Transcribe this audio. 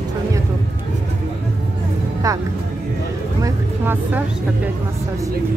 Нету. Так, мы массаж, опять массаж.